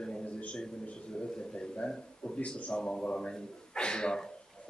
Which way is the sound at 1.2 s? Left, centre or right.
Left.